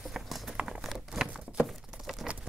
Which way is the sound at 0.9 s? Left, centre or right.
Centre.